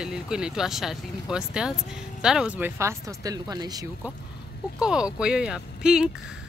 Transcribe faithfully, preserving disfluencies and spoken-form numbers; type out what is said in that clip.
Ilikuwa inaitwa Sharin Hostels. That was my first hostel, nilikuwa naishi huko huko, kwa hiyo ya pink.